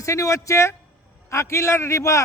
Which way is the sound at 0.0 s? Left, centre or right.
Left.